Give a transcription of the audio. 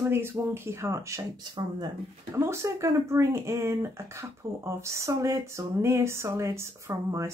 Some of these wonky heart shapes from them. I'm also going to bring in a couple of solids or near solids from my